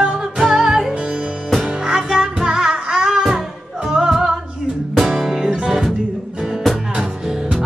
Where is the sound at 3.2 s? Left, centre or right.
Centre.